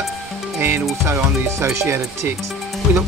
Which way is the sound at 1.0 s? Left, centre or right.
Right.